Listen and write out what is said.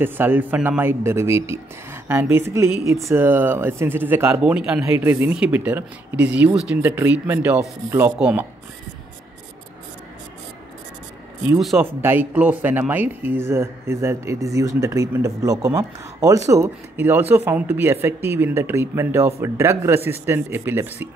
A sulfonamide derivative, and basically it's since it is a carbonic anhydrase inhibitor, it is used in the treatment of glaucoma. Use of diclofenamide is that it is used in the treatment of glaucoma. Also, it is also found to be effective in the treatment of drug resistant epilepsy.